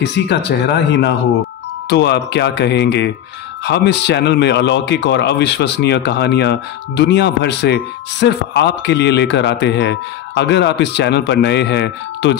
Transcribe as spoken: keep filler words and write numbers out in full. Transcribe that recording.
किसी का चेहरा ही ना हो तो आप क्या कहेंगे? हम इस चैनल में अलौकिक और अविश्वसनीय कहानियां दुनिया भर से सिर्फ आपके लिए लेकर आते हैं। अगर आप इस चैनल पर नए हैं तो।